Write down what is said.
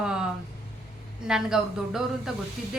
ನನಗೆ ಅವ್ರು ದೊಡ್ಡವರು ಅಂತ ಗೊತ್ತಿದ್ದೇ.